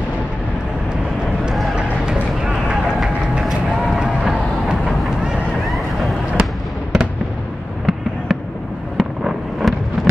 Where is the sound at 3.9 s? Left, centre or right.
Centre.